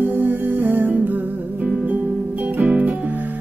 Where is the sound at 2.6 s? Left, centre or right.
Right.